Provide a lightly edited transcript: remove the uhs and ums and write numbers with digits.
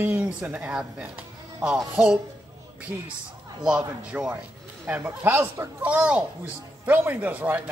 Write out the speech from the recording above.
Themes in Advent. Hope, peace, love, and joy. And but Pastor Carl, who's filming this right